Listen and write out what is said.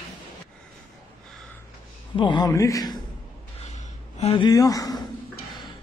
Bon، هامليك هادية.